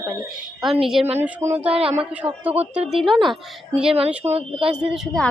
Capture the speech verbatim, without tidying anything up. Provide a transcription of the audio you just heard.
পারি। কারণ নিজের মানুষগুলো তো আর আমাকে শক্ত করতে দিল না, নিজের মানুষগুলোর কাছ দিয়ে তো শুধু।